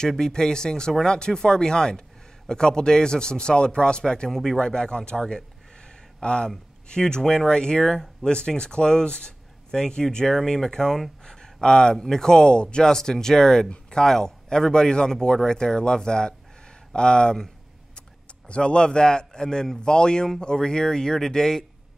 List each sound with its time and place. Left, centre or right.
0.2 s speech: centre
4.3 s speech: centre
4.6 s speech: centre
7.8 s speech: centre
8.3 s speech: left
18.5 s speech: left; by 21.6 s centre